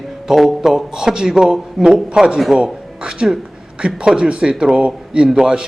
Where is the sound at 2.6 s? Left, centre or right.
Centre.